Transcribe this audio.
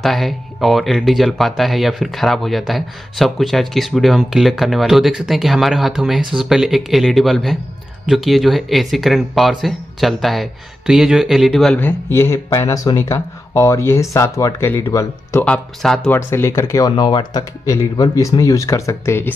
है और एलईडी जल पाता है या फिर ख़राब हो जाता है, सब कुछ आज की इस वीडियो में हम क्लियर करने वाले हैं। तो देख सकते हैं कि हमारे हाथों में सबसे पहले एक एलईडी बल्ब है जो कि ये जो है AC current power से चलता है। तो ये जो एलईडी बल्ब है ये है पैनासोनिक का और ये है 7 वाट का एलईडी बल्ब। तो आप 7 वाट से लेकर के और 9 वाट तक एलईडी बल्ब इसमें यूज कर सकते हैं।